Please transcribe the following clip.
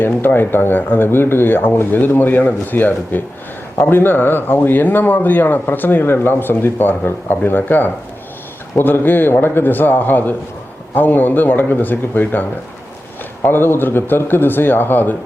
Enter ஆகிட்டாங்க, அந்த வீட்டுக்கு அவங்களுக்கு எதிர்மறையான திசையாக இருக்குது அப்படின்னா அவங்க என்ன மாதிரியான பிரச்சனைகள் எல்லாம் சந்திப்பார்கள் அப்படின்னாக்கா, ஒருத்தருக்கு வடக்கு திசை ஆகாது, அவங்க வந்து வடக்கு திசைக்கு போயிட்டாங்க. அல்லது ஒருத்தருக்கு தெற்கு திசை ஆகாது.